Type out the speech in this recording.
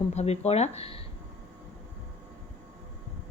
ভাবে করা।